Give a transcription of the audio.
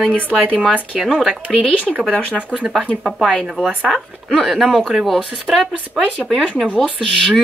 Нанесла этой маски, ну, так, приличненько, потому что она вкусно пахнет папайей на волосах, ну, на мокрые волосы. С утра я просыпаюсь, я понимаю, что у меня волосы жирные.